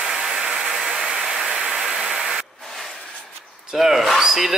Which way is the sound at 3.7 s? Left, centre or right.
Centre.